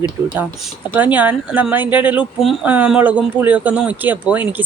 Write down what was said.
കിട്ടും കേട്ടോ. അപ്പോൾ ഞാൻ അതിന്റെ ഇടയിൽ ഉപ്പും മുളകും പുളിയൊക്കെ നോക്കിയപ്പോൾ എനിക്ക്.